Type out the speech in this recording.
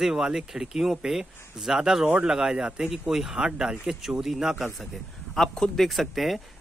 वाले खिड़कियों पे ज़्यादा रॉड लगाए जाते हैं कि कोई हाथ डाल के चोरी ना कर सके। आप खुद देख सकते हैं।